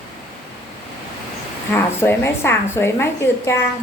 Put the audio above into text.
ค่ะสวยไม่ส่างสวยไม่จืดจาง